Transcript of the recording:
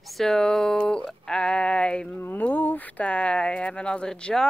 So I moved, I have another job.